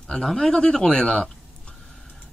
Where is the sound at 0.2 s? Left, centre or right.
Centre.